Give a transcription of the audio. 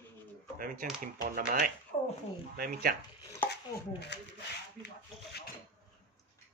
มามิจังกินผลไม้ โอ้โห มามิจัง โอ้โห。